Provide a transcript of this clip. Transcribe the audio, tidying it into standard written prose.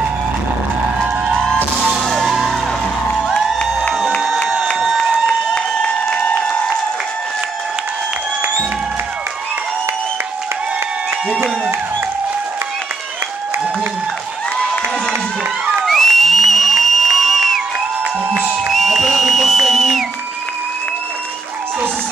Děkujeme. Děkujeme. Celý zážitek. Tak už opravdu poslední.